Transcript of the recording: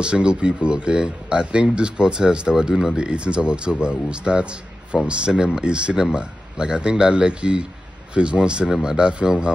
Single people, okay? I think this protest that we're doing on the 18th of October will start from cinema. Like, I think that Lekki Phase 1 cinema, that film house.